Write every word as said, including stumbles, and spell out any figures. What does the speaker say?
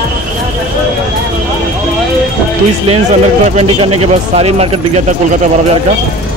तो इस लेन से अंदर की तरफ एंट्री करने के बाद सारी मार्केट दिख जाता है कोलकाता बड़ा बाजार का।